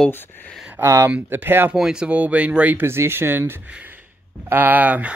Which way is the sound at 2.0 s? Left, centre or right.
Right.